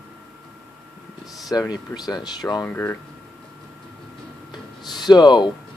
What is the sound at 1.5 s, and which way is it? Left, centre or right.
Speech, left.